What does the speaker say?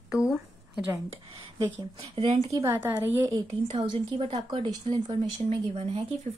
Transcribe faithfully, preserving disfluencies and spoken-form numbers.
To rent. देखिए, rent की बात आ रही है एटीन थाउजेंड की, बट आपको एडिशनल इन्फॉर्मेशन में गिवन है कि।